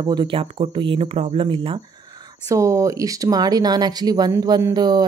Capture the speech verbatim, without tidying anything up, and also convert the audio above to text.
Gap ಕೊಟ್ಟು, ಏನೂ problem ಇಲ್ಲ. ಸೊ ಇಷ್ಟು ಮಾಡಿ ನಾನು ಆ್ಯಕ್ಚುಲಿ ಒಂದು ಒಂದು.